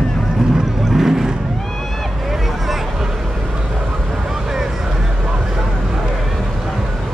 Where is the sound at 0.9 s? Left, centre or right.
Centre.